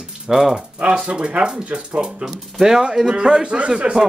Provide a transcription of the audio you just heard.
Ah. So we haven't just popped them. They are in the process of